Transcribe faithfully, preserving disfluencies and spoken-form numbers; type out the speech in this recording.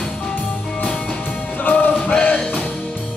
To old friends.